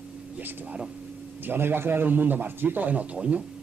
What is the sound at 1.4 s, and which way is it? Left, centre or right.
A man's voice, right.